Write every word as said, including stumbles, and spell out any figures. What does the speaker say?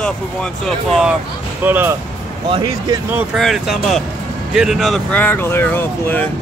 Stuff we won so far. But uh, while he's getting more credits, I'm gonna get another Fraggle here, hopefully.